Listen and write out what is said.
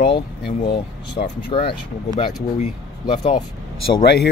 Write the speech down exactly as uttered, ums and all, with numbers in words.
All, and we'll start from scratch. We'll go back to where we left off. So right here.